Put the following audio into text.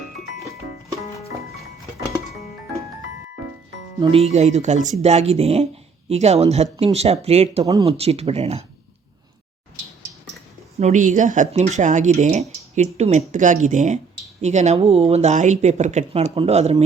ನೋಡಿ, ಈಗ ಇದು ಕಲಸಿದ್ದಾಗಿದೆ. ಈಗ ಒಂದು 10 ನಿಮಿಷ ಪ್ಲೇಟ್ ತೊಗೊಂಡು ಮುಚ್ಚಿಟ್ಬಿಡೋಣ. ನೋಡಿ, ಈಗ 10 ನಿಮಿಷ ಆಗಿದೆ, ಹಿಟ್ಟು ಮೆತ್ತಗಾಗಿದೆ. ಈಗ ನಾವು ಒಂದು oil paper cut ಮಾಡಿಕೊಂಡು ಅದ್ರ.